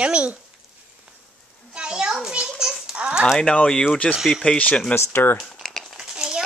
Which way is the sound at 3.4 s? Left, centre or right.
Left.